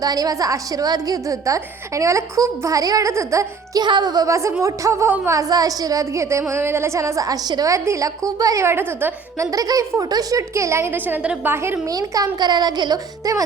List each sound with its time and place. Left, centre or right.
0.0 s a woman's voice: right
3.8 s a child's voice: right
4.6 s a woman's voice: right
7.7 s a woman's voice: right
8.6 s a woman's voice: right
9.4 s a woman's voice: right
10.9 s a woman's voice: right
11.9 s a child's voice: right